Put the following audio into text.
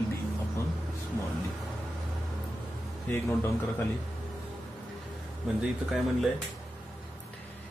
B upon small d. हे एक note down करा खाली. म्हणजे इथं काय म्हणलंय?